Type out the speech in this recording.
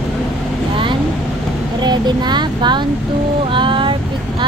Yan. Ready na. Bound to our pick.